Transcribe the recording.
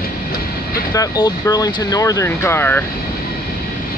Look at that old Burlington Northern car.